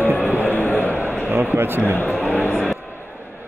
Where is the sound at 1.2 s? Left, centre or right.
Right.